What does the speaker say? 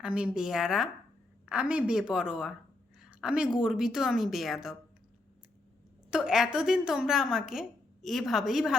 আমি বেয়ারা, আমি বেপরোয়া, আমি গর্বিত, আমি বেয়াদব। তো এতদিন তোমরা আমাকে এভাবেই ভালো।